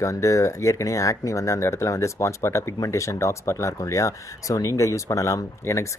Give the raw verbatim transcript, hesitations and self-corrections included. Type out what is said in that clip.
வந்து ஏற்கனவே ஆக்னி வந்து அந்த இடத்துல வந்து ஸ்பாட் ஸ்பாட்டாக பிக்மெண்டேஷன் டார்க் ஸ்பாட்லாம் இருக்கும் இல்லையா, ஸோ நீங்கள் யூஸ் பண்ணலாம். எனக்கு.